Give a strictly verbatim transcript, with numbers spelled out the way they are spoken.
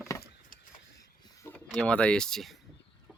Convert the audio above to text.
এ মাথায় এসছি।